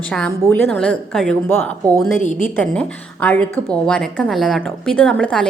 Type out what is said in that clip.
ഷാമ്പൂവിൽ നമ്മൾ കഴുകുമ്പോൾ പോകുന്ന രീതിയിൽ തന്നെ അഴുക്ക് പോവാനൊക്കെ നല്ലതാട്ടോ. അപ്പോൾ ഇത് നമ്മൾ തലയിൽ